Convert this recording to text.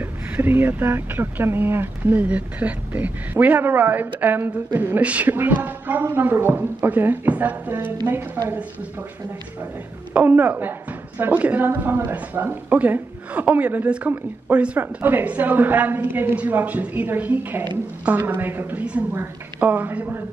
Fredag, klockan är 9.30. We have arrived and we have an issue. We have problem number one. Okay. Is that the makeup artist was booked for next Friday. Oh no. By accident. So I've just been on the phone with Espen. Okay. Oh my God, and he's coming. Or his friend. Okay, so he gave me two options. Either he came to do my makeup, but he's in work. I didn't want to.